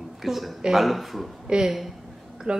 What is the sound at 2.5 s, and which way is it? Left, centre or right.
Speech, right.